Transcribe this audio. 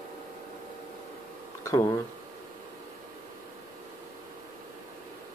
Come on.